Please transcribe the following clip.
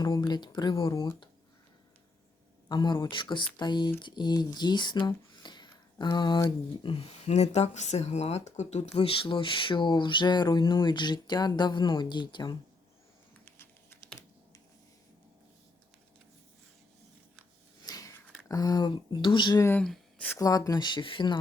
Роблять приворот, а морочка стоїть. І дійсно не так все гладко. Тут вийшло, що вже руйнують життя давно дітям. Дуже складнощі.